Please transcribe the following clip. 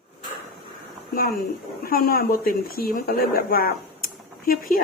นอนเฮานอนบ่เต็มที่มันก็เลยแบบว่า เพลีย